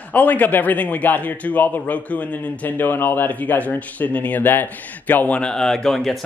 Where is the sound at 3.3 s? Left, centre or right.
Left.